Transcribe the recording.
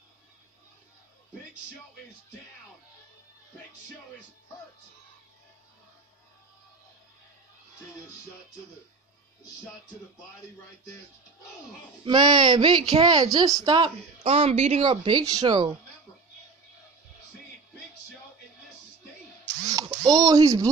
Big Show is down. Big Show is hurt. Shot to the body right there. Oh. Man, Big Cass, just stop beating up Big Show. Remember, seeing Big Show in this state. Oh, he's